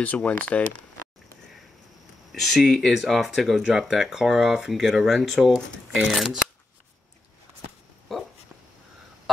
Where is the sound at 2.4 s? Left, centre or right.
Centre.